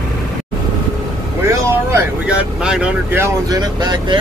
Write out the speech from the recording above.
Well, all right, we got 900 gallons in it back there.